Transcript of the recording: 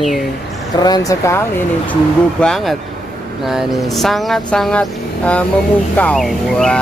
Keren sekali ini, jumbo banget. Nah, ini sangat-sangat memukau. Wah.